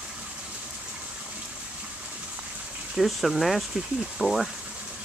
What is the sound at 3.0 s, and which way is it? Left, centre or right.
Speech, centre.